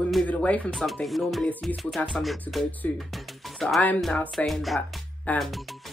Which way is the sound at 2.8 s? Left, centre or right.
Left.